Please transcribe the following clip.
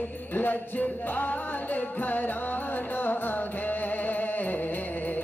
लजपाल घराना है।